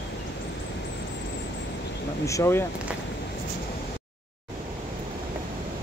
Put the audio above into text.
Let me show you.